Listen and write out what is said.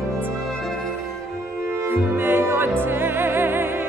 May your days